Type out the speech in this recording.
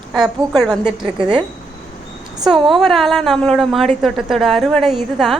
பூக்கள் வந்துட்டுருக்குது. ஸோ ஓவராலாக நம்மளோட மாடி தோட்டத்தோட அறுவடை இதுதான்.